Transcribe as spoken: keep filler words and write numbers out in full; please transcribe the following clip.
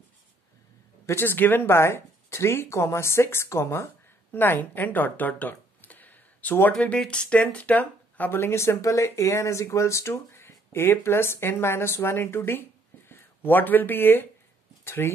which is given by three comma six comma nine and dot dot dot. So what will be its tenth term? आप बोलेंगे simple है, a n is equals to a plus n minus one into d. What will be a? three.